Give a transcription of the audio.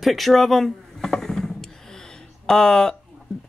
Picture of them.